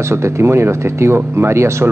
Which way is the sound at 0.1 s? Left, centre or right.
Right.